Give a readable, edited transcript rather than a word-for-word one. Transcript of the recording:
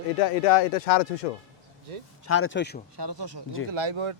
এটা এটা এটা 650। জি। 650। 650। জি। Live weight.